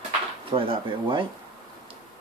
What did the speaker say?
Throw that bit away.